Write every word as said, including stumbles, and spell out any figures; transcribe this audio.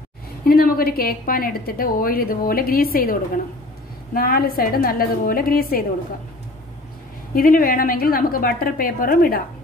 ഇനി നമുക്കൊരു cake pan എടുത്തിട്ട് ഓയിൽ ഇതുപോലെ ഗ്രീസ് ചെയ്ത് കൊടുക്കണം. നാല് സൈഡ് നല്ലതുപോലെ ഗ്രീസ് ചെയ്ത് കൊടുക്കാം. ഇതിൽ വേണമെങ്കിൽ നമുക്ക് ബട്ടർ പേപ്പറും ഇടാം.